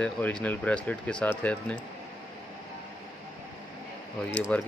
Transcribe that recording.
Original bracelet के साथ है अपने। और ये वर्क।